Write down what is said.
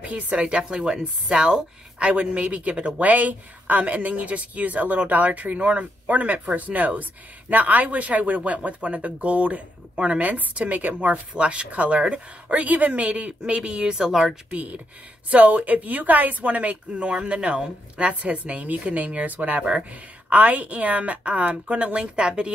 Piece that I definitely wouldn't sell. I would maybe give it away. And then you just use a little Dollar Tree ornament for his nose. Now, I wish I would have went with one of the gold ornaments to make it more flush colored, or even maybe use a large bead. So if you guys want to make Norm the Gnome, that's his name. You can name yours whatever. I am going to link that video.